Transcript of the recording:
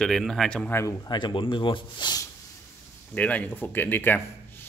Cho đến 220 240V. Đấy là những cái phụ kiện đi kèm.